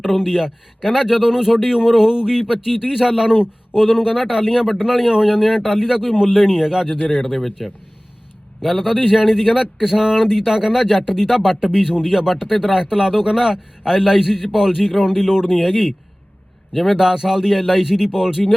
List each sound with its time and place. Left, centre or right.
0.0 s a man's voice: centre
7.2 s speech: centre
8.6 s a man's voice: centre
11.6 s a man's voice: centre